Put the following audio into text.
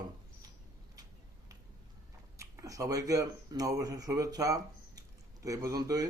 সবাইকে নববর্ষের শুভেচ্ছা। তো এই পর্যন্তই।